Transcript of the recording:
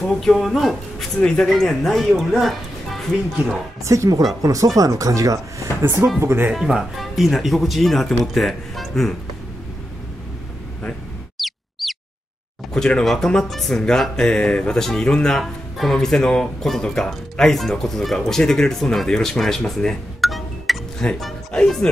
東京の普通の居酒屋にはないような雰囲気の席もほら、このソファーの感じがすごく僕ね、今いいな、居心地いいなって思って、うん。はい、こちらの若松つんが、私にいろんなこの店のこととか会津のこととか教えてくれるそうなので、よろしくお願いしますね。はい。会津の